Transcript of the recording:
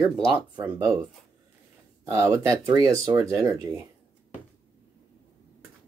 You're blocked from both. With that Three of Swords energy.